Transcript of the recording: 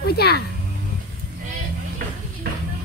Ua cas?